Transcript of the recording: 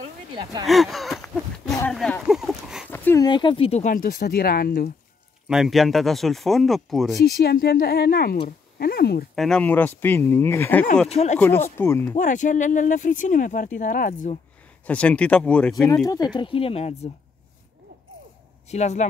Lo vedi la canna? Guarda, tu non hai capito quanto sta tirando. Ma è impiantata sul fondo oppure? Sì, è impiantata, è Namur. È Namur. È Namur a spinning, con lo spoon. Guarda, c'è la frizione mi è partita a razzo. Si è sentita pure, quindi. C'è una trota è 3,5 kg. Si la slam.